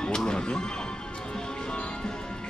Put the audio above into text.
뭐를 하지?